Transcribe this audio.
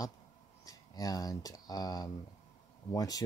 And once you